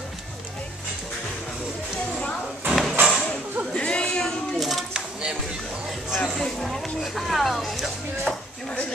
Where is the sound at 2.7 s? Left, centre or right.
Centre.